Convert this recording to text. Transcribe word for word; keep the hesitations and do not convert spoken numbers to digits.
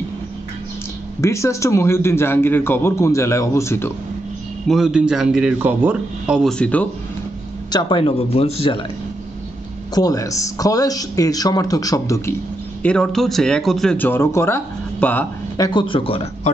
বীরশ্রেষ্ঠ মহিউদ্দিন জাহাঙ্গীরের কবর কোন জেলায় অবস্থিত? মহিউদ্দিন জাহাঙ্গীরের কবর অবস্থিত চাঁপাইনবাবগঞ্জ জেলায়। খোলেস, খোলেস এর সমার্থক শব্দ কি? এর অর্থ হচ্ছে একত্রে জড়ো করা বা একত্র করা।